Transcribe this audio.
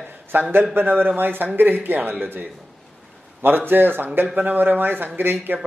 സങ്കല്പനപരമായി സംഗ്രഹിക്കുകയാണല്ലോ ചെയ്യുന്നത്. മറിച്ച് സങ്കല്പനപരമായി സംഗ്രഹിക്കപ്പെട്ട